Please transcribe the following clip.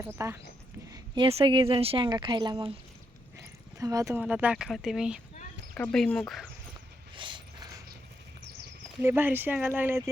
आता या सगळेजण शेंगा खायला. मग थांबा, तुम्हाला दाखवते मी का भुईमुग. लय भारी शेंगा लागल्या.